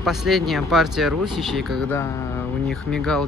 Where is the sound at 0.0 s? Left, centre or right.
Centre.